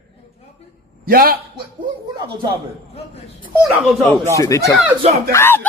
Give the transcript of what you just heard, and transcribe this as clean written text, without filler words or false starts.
Yeah. Who not gonna drop it? Who not gonna drop it? Oh, shit, they I gotta drop that shit.